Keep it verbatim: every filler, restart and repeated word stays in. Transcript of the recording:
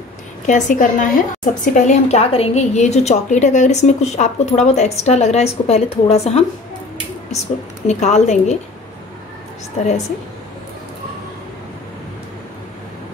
कैसे करना है, सबसे पहले हम क्या करेंगे, ये जो चॉकलेट है अगर इसमें कुछ आपको थोड़ा बहुत एक्स्ट्रा लग रहा है, इसको पहले थोड़ा सा हम इसको निकाल देंगे इस तरह से।